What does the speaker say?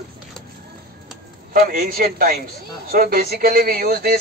From ancient times. So basically we use this.